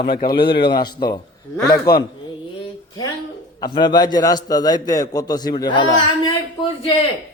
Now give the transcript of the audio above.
আপনার কেন লই এরকম আসতো এটা কোন? আপনার ভাই যে রাস্তা যাইতে কত সিমেন্টের ফালা। আমি করছে।